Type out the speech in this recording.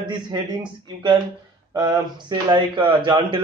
These headings you can say like Jahn.